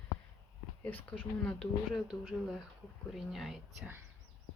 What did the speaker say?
Я скажу, вона дуже-дуже легко вкоріняється.